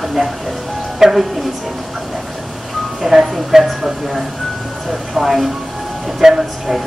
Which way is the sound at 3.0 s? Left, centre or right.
Centre.